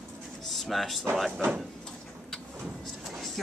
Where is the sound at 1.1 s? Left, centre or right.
Centre.